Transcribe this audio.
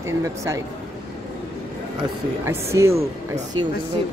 In website. Asil. Asil. Asil.